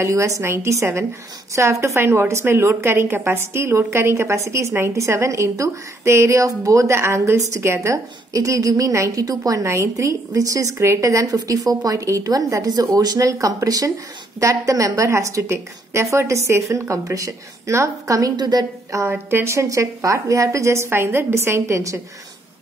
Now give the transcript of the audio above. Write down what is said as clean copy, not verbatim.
Value as 97. So I have to find what is my load carrying capacity. Load carrying capacity is 97 into the area of both the angles together. It will give me 92.93, which is greater than 54.81. That is the original compression that the member has to take. Therefore, it is safe in compression. Now coming to the tension check part, we have to just find the design tension.